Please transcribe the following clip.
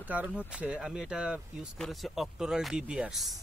কারণ হচ্ছে আমি এটা ইউজ করেছি অক্টোরাল ডিবিয়ার্স।